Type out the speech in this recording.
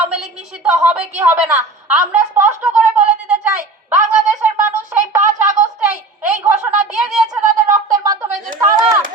আওয়ামী লীগ নিষিদ্ধ হবে কি হবে না। আমরা স্পষ্ট করে বলে দিতে চাই, বাংলাদেশের মানুষ সেই 5 আগস্টেই এই ঘোষণা দিয়ে দিয়েছে তাদের রক্তের মাধ্যমে যে তারা।